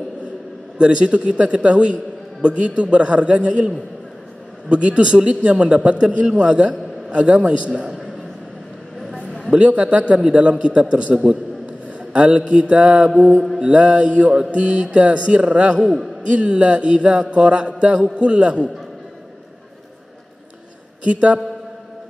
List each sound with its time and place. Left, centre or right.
0.7 s a man's voice: right
9.5 s a man's voice: right
21.0 s speech: right